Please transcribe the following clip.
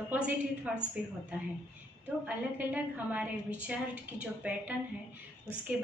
Positive thoughts भी होता है। तो अलग अलग हमारे विचार की जो पैटर्न है उसके।